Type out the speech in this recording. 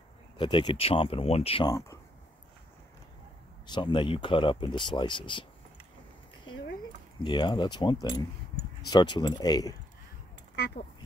That they could chomp in one chomp. Something that you cut up into slices. Carrot? Yeah, that's one thing. Starts with an A. Apple.